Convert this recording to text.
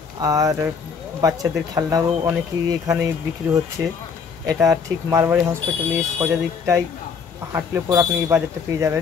আর বাচ্চাদের খেলনারও অনেকেই এখানে বিক্রি হচ্ছে। এটা ঠিক মারওয়াড়ি হসপিটালের সোজা দিকটাই হাঁটলে পর আপনি এই বাজারটা পেয়ে যাবেন।